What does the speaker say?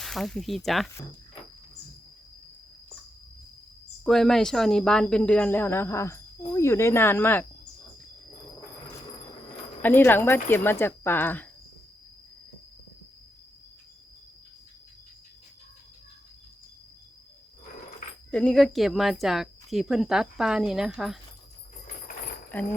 ค่ะพี่ๆจ้ะ กล้วยไม้ช่อนี้บานเป็นเดือนแล้วนะคะโอ้อยู่ได้นานมาก อันนี้หลังบ้านเก็บมาจากป่า เดี๋ยวนี้ก็เก็บมาจากที่เพิ่นตัดป่านี่นะคะ อันนี้